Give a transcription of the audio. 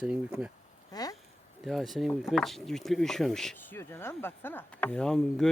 Senin bükme. He? Ya senin bükme pişmemiş. Pişiyor canım baksana. Ya.